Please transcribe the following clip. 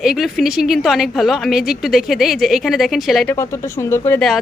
এইগুলো ফিনিশিং কিন্তু অনেক ভালো। আমি এই যে একটু দেখে দেই, যে এখানে দেখেন সেলাইটা কতটা সুন্দর করে দেওয়া।